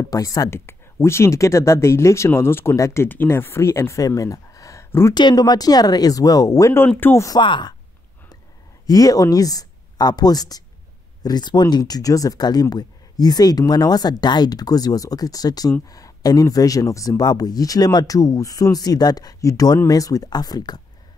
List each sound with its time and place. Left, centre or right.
0.0 s speech: left
0.5 s speech: left
5.1 s speech: left
7.0 s speech: left
7.3 s speech: left
8.8 s speech: left
17.2 s speech: left